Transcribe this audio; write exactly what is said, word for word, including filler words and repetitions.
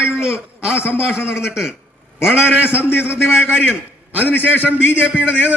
ആയുള്ളൂ ആ സംഭാഷണം നടന്നിട്ട്. വളരെ സന്ധ്യമായ കാര്യം. അതിനുശേഷം ബി ജെ പിയുടെ നേതൃത്വം.